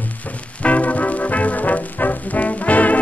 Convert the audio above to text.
(no speech)